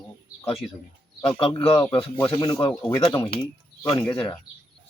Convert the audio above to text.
ကောက်ချေဆိုကေ။ ကောက်က ပေါ်စမင်းက အဝေးသားတောင် မဟိ ပြောနိန်ကတ်စွာ။